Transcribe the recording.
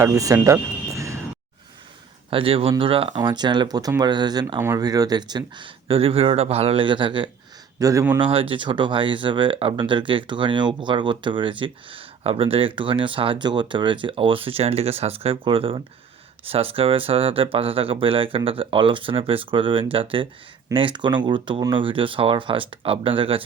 Service centre. আর যে বন্ধুরা আমার চ্যানেলে প্রথমবার এসেছেন, আমার ভিডিও দেখছেন, যদি ভিডিওটা ভালো লেগে থাকে, যদি মনে হয় যে ছোটো ভাই হিসেবে আপনাদেরকে একটুখানি উপকার করতে পেরেছি, আপনাদের একটুখানি সাহায্য করতে পেরেছি, অবশ্যই চ্যানেলটিকে সাবস্ক্রাইব করে দেবেন। সাবস্ক্রাইবের সাথে সাথে পাশে থাকা বেল আইকনটাতে অল অপশানে প্রেস করে দেবেন, যাতে নেক্সট কোনো গুরুত্বপূর্ণ ভিডিও সবার ফার্স্ট আপনাদের কাছে।